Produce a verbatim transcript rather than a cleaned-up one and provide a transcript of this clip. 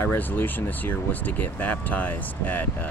My resolution this year was to get baptized at uh,